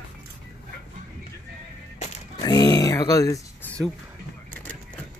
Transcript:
Damn, look at this soup.